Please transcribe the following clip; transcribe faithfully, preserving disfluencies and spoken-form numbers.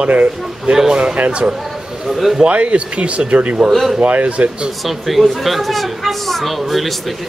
To they don't want to answer. Why is peace a dirty word? Why is it? It's something fantasy. It's not realistic.